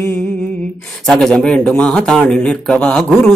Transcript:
சகஜம் வேண்டுமா தானில் நிற்கவா குரு.